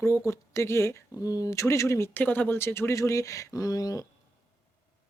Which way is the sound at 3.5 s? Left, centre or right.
Left.